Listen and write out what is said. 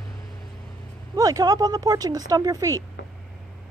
Lily, come up on the porch and stomp your feet.